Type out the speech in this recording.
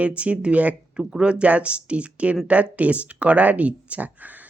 দু এক টুকরো, জাস্ট চিকেনটা টেস্ট করার ইচ্ছা।